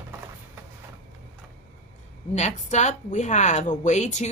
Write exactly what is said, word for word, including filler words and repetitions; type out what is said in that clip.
Next up, we have Way Too